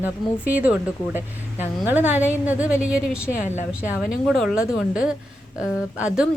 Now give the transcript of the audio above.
അപ്പോൾ മുഫീദും ഉണ്ട് കൂടെ. ഞങ്ങൾ നനയുന്നത് വലിയൊരു വിഷയമല്ല, പക്ഷെ അവനും കൂടെ ഉള്ളത് കൊണ്ട് അതും.